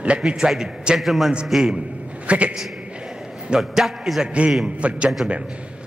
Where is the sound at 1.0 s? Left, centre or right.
Centre.